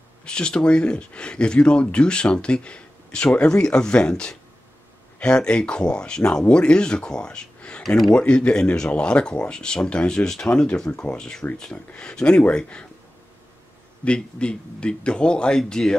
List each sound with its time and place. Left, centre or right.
0.2 s speech: centre
14.0 s speech: centre